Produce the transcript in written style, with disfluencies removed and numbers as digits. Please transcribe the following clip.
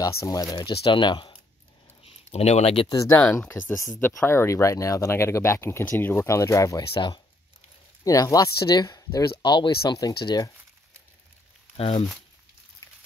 Awesome weather. I just don't know. I know when I get this done, because this is the priority right now, then I got to go back and continue to work on the driveway. So, you know, lots to do. There's always something to do.